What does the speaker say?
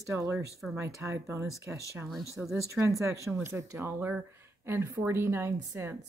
Dollars for my Tide Bonus Cash Challenge. So this transaction was $1.49.